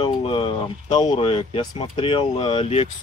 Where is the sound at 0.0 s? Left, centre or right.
Centre.